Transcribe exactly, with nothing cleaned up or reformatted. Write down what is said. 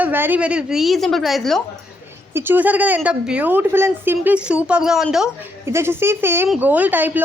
Very very reasonable ప్రైస్లో. ఇది చూసారు కదా, ఎంత beautiful and simply సూపర్గా ఉందో. ఇది వచ్చేసి సేమ్ గోల్డ్ టైప్లో.